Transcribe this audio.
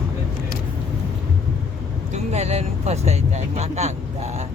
तुम्ही मेल्यान फसयताय म्हाका सांगता.